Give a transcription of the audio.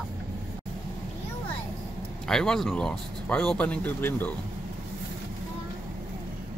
You was. I wasn't lost. Why are you opening the window?